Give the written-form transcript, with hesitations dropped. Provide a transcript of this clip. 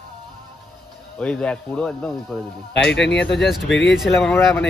ওই দেখ পুরো একদম করে দিলি। গাড়িটা নিয়ে তো জাস্ট বেরিয়েছিলাম আমরা, মানে।